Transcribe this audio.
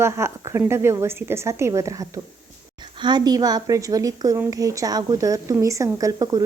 हा अखंड व्यवस्थित असा तेवत राहतो. हा दिवा प्रज्वलित करून घ्यायच्या अगोदर तुम्ही संकल्प करू.